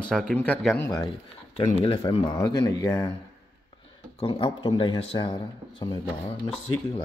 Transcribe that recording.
Sao kiếm cách gắn vậy? Cho anh nghĩ là phải mở cái này ra, con ốc trong đây hay sao đó, xong rồi bỏ mới siết lại.